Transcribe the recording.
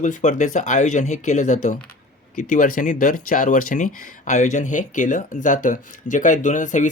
स्पर्धेचं आयोजन हे केलं जातं. किती वर्षांनी? दर 4 वर्षांनी आयोजन हे केलं जातं. जे काय 2026.